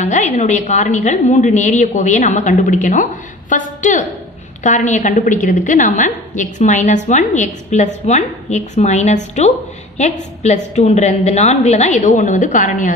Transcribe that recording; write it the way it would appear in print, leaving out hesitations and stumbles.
இதனுடைய காரணிகள் மூன்று நேரிய கோவையை நாம கண்டுபிடிக்கணும். ஃபர்ஸ்ட் காரணியை கண்டுபிடிக்கிறதுக்கு நாம x minus 1, x plus 1, x minus 2, x plus 2ன்ற இந்த நான்குல தான் ஏதோ ஒன்று வந்து காரணியாக.